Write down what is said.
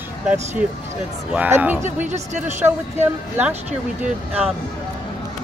That's huge. Wow. And we just did a show with him last year. We did.